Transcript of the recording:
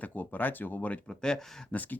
Таку операцію, говорить про те, наскільки.